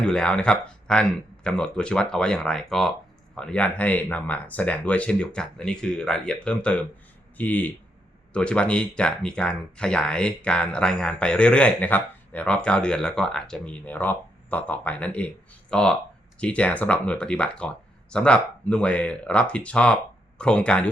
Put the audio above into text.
อยู่แล้วนะครับ ท่านกำหนดตัวชี้วัดเอาไว้อย่างไร ก็ขออนุญาตให้นำมาแสดงด้วยเช่นเดียวกันและนี่คือรายละเอียดเพิ่มเติมที่ ตัวชี้วัดนี้จะมีการขยายการรายงานไปเรื่อยๆนะครับในรอบ 9 เดือน แล้วก็อาจจะมีในรอบต่อๆไปนั่นเอง ก็ชี้แจงสำหรับหน่วยปฏิบัติก่อนสำหรับหน่วยรับผิดชอบโครงการยุ